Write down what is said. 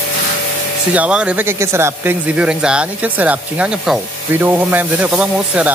Xin chào bác đến với kênh xe đạp, kênh review đánh giá những chiếc xe đạp chính hãng nhập khẩu. Video hôm nay em giới thiệu các bác mẫu xe đạp.